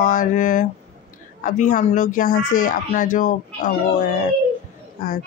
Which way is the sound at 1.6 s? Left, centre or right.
Left.